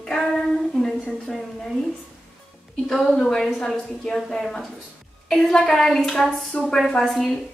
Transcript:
Cara, en el centro de mi nariz y todos los lugares a los que quiero traer más luz. Esa es la cara lista, súper fácil.